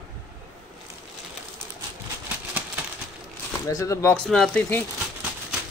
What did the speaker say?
वैसे तो बॉक्स में आती थी।